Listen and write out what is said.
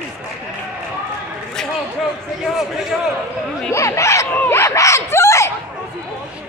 Take it home, coach. Take it home. Take it home. Yeah, man! Yeah, man! Do it!